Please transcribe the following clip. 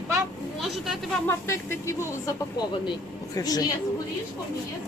Можу дати вам артек такий був запакований. Покажи. Він є з горішком, є.